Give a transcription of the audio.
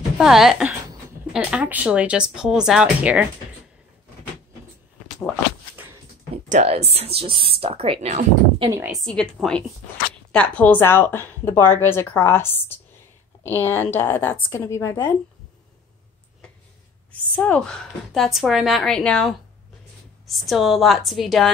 But it actually just pulls out here. Well, it does. It's just stuck right now. Anyways, you get the point. That pulls out, the bar goes across, and that's going to be my bed. So that's where I'm at right now. Still a lot to be done.